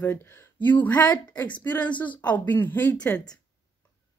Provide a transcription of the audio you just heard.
You had experiences of being hated.